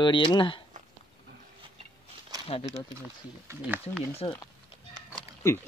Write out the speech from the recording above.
可怜呐。看这个吃的，这颜色。哎。